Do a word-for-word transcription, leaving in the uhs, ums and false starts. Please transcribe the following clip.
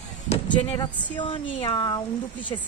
Generazioni ha un duplice